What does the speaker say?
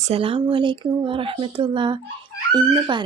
അസ്സലാമു അലൈക്കും വറഹ്മത്തുള്ളാഹി. ഇന്ന്.